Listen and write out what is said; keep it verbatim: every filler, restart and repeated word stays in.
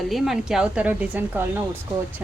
మనకి ಯಾವ ಥರ ಡಿಸైన్ కావాలన్నా ఉడ్చుకోవచ్చు.